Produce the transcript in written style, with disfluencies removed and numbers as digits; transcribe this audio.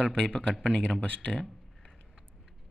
பைப்பை கட் பண்ணிக்கிறேன் ஃபஸ்ட்டு.